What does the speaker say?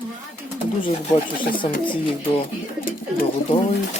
Дуже бачу, що самці їх догодовують.